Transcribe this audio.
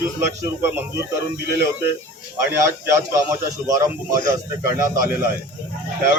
25 लक्ष रुपये मंजूर करून दिलेले होते आणि आज त्याच कामाचा शुभारंभ माझ्या हस्ते करण्यात आलेला आहे. त्यावेळी.